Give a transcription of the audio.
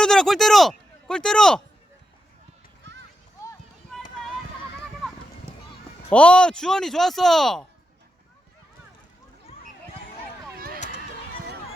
돌아, 골대로, 골대로. 주원이 좋았어.